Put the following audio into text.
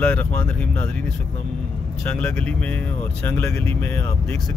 रहीम नाज़रीन, इस वक्त हम चांगला गली में और चांगला गली में आप देख सकते।